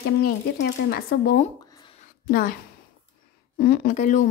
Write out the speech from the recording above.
Trăm ngàn. Tiếp theo cây mã số 4. Rồi. Cây luôn.